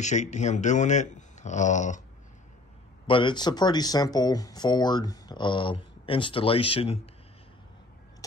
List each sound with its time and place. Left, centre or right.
0.0 s speech: left
3.1 s speech: centre